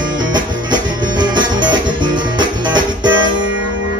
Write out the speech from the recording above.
(no speech)